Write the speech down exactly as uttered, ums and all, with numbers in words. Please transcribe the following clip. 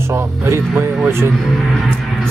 Что ритмы очень.